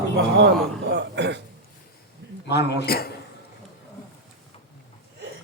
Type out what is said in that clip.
মানুষ।